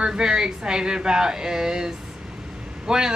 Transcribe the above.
We're very excited about is one of